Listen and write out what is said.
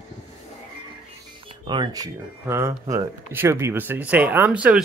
Aren't you? Huh? Look, show people. Say, I'm so